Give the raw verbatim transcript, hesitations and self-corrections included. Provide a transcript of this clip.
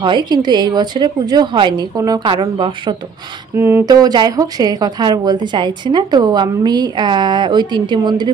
হয়, কিন্তু এই বছরে পুজো হয়নি কোনো কারণবশত। তো যাই হোক, সে কথা আর বলতে চাইছি না। তো আমি ওই তিনটে মন্দিরে।